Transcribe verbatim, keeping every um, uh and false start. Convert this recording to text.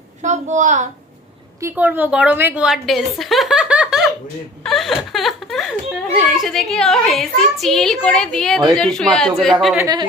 সব গোয়া। কি করব, গরমে গোয়ার ড্রেস। এসে দেখি এসি চিল করে দিয়ে দুজন শুয়ে আছে। দেখো।